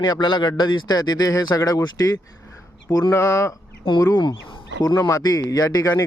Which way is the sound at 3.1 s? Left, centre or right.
Left.